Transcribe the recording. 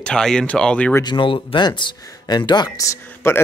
Tie into all the original vents and ducts. But